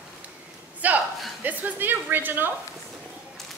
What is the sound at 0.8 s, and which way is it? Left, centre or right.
A woman's voice, centre.